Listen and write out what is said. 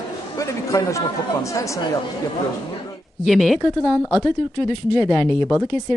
Böyle bir kaynaşma toplantısı her sene yapıyoruz bunu. Yemeğe katılan Atatürkçü Düşünce Derneği Balıkesir.